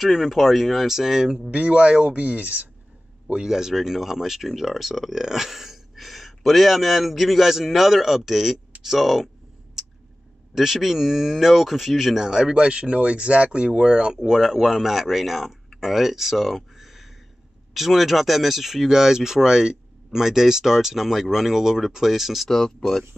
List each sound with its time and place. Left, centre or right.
0.0 s speech: centre
1.5 s speech: right
3.4 s speech: centre
10.5 s speech: centre
12.2 s speech: centre
14.4 s speech: centre